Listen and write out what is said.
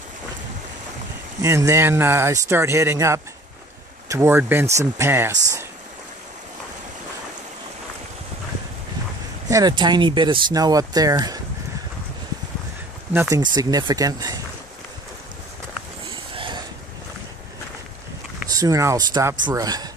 And then I start heading up toward Benson Pass. Had a tiny bit of snow up there. Nothing significant. Soon I'll stop for a